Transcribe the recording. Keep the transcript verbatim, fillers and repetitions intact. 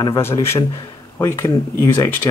Of resolution, or you can use H D